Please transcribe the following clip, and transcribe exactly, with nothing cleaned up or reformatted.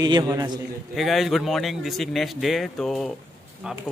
ये होना चाहिए। Hey guys, good morning, this is next day. तो आपको।